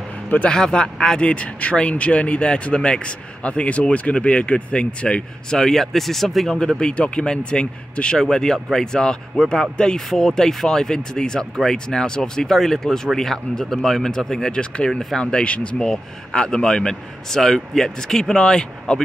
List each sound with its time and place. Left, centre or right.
0.5 s speech: centre
5.6 s speech: centre
6.8 s speech: left
15.4 s speech: left
15.8 s speech: centre